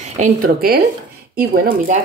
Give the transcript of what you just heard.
En troquel. Y bueno, mirad.